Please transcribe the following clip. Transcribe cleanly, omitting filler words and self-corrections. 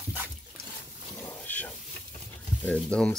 Așa. Le dăm.